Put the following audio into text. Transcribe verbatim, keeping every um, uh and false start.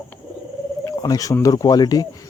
অনেক সুন্দর কোয়ালিটি।